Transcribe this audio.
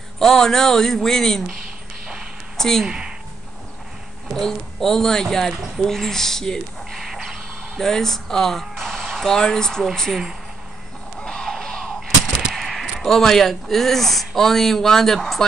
Oh no, this winning thing. Oh my god, holy shit. That is car destruction. Oh my god, this is only one the.